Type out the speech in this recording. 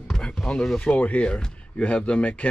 Under the floor here, you have the mechanical.